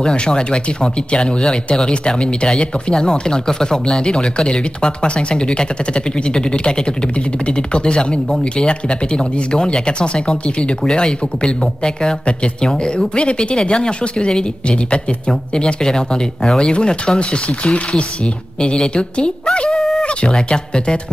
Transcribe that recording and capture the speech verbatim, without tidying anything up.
Un champ radioactif rempli de tyrannosaures et de terroristes armés de mitraillettes pour finalement entrer dans le coffre-fort blindé dont le code est le huit trois trois cinq cinq deux deux quatre quatre sept sept huit huit deux deux deux quatre quatre quatre pour désarmer une bombe nucléaire qui va péter dans dix secondes. Il y a quatre cent cinquante petits fils de couleur et il faut couper le bon. D'accord. Pas de question. Euh, vous pouvez répéter la dernière chose que vous avez dit? J'ai dit pas de question. C'est bien ce que j'avais entendu. Alors voyez-vous, notre homme se situe ici. Mais il est tout petit. Bonjour. Sur la carte peut-être.